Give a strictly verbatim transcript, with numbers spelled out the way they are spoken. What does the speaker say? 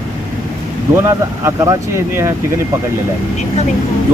दोन हजार अकराची यांनी ह्या ठिकाणी पकडलेलं आहे.